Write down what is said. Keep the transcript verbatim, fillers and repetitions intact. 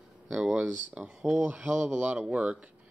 That was a whole hell of a lot of work.